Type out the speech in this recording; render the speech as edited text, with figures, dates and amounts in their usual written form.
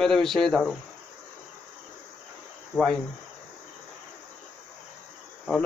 मेरा विषय है दारू, वाइन। और।